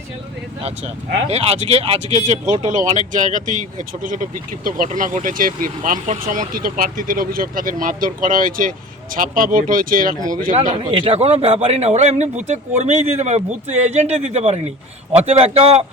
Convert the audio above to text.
আচ্ছা, আজকে যে ভোট হলো, অনেক জায়গাতেই ছোট ছোট বিক্ষিপ্ত ঘটনা ঘটেছে। বামফ্রন্ট সমর্থিত প্রার্থীদের অভিযোগ তাদের মারধর করা হয়েছে, ছাপ্পা ভোট হয়েছে, এরকম অভিযোগ না, না, তারা করছে। এটা কোনো ব্যাপারই না। ওরা এমনি বুথে কর্মীই দিতে পারে, বুথে এজেন্টে দিতে পারেনি। অতএব একটা